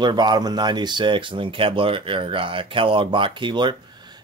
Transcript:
Bought him in 96, and then Kellogg bought Keebler.